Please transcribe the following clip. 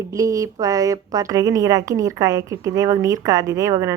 ಇಡ್ಲಿ ಪಾತ್ರೆಗೆ ನೀರು ಹಾಕಿ ನೀರು ಕಾಯೋಕೆ ಇಟ್ಟಿದ್ದೆ. ಇವಾಗ ನೀರು ಕಾದಿದೆ. ಇವಾಗ ನಾನು.